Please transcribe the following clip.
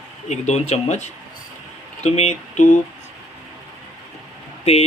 1-2 चम्मच. तुम्ही तूप, तेल.